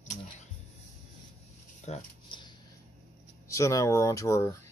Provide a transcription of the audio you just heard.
Okay. So now we're on to our